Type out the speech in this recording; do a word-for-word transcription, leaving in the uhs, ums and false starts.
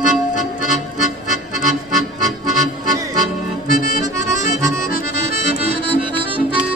(no speech)